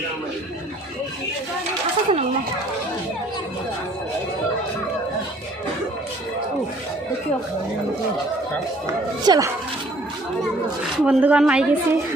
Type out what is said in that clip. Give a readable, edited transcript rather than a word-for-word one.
চলো বন্ধুগণ, আই গেছি।